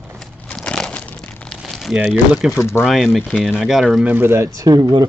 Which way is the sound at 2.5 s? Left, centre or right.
Left.